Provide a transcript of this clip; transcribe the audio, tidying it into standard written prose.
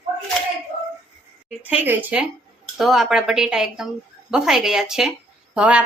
થઈ ગઈ છે. તો આપણા બટેટા એકદમ બફાઈ ગયા છે. હવે.